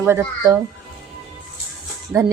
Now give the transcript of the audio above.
Datta. धन्यवाद.